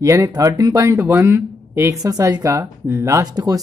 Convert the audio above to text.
यानी 13.1 एक्सरसाइज का last question.